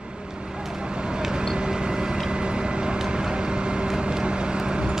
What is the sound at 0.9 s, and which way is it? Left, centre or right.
Vehicle, right.